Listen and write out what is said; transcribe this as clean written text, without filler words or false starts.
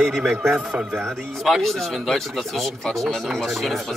Lady Macbeth von Verdi. Das mag ich nicht, wenn Deutsche dazwischen quatschen, wenn irgendwas Schönes passiert.